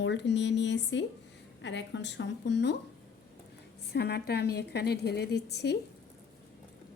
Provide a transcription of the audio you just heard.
Mould নিয়ে নিয়েছি। আর এখন সম্পূর্ণ ছানাটা আমি এখানে ঢেলে দিচ্ছি।